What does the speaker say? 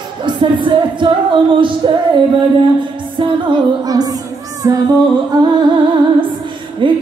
В сърцето му ще бъда само аз, само аз.